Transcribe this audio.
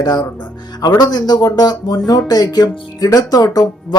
ചേരാറുണ്ട്. അവിടെ നിന്നുകൊണ്ട് മുന്നോട്ടേക്കും ഇടത്തോട്ടും.